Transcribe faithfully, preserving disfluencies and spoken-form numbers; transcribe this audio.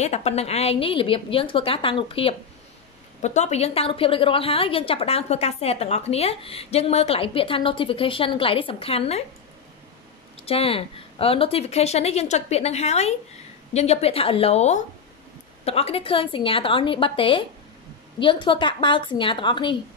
តែប៉ុណ្្នឹងឯងនេះរបៀបយើងធ្វើការតាំងរូបភាពបន្ទាប់ពីយើងតាំងរូបភាពរួចរាល់ហើយយើងចាប់ផ្ដើមធ្វើការ set ទាំងអស់គ្នាយើងមើលកន្លែងពាក្យថា notification កន្លែងនេះសំខាន់ណាចា notification នេះយើងចុចពាក្យហ្នឹងហើយយើងយកពាក្យថា allow ទាំងអស់គ្នាឃើញសញ្ញាទាំងអស់នេះបិទទេយើងធ្វើការបើកសញ្ញាទាំងអស់គ្នា។